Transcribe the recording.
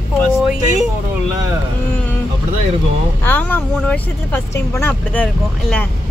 போய் போறோம்ல, அப்படிதான் இருக்கும். ஆமா, 3 வருஷத்துல ஃபர்ஸ்ட் டைம் போனா அப்படிதான் இருக்கும் இல்ல?